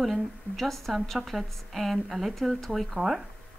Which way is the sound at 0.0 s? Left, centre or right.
Centre.